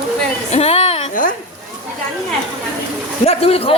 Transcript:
হ্যাঁ। হ্যাঁ? না, তুমি।